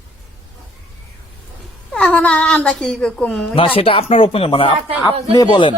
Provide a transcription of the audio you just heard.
এখন আর আমরা কি কম? না, সেটা আপনার ওপিনিয়ন, মানে আপনি বলেন।